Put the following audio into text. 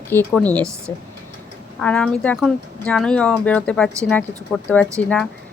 কেকও নিয়ে এসছে। আর আমি তো এখন জানোই বেরোতে পারছি না, কিছু করতে পারছি না।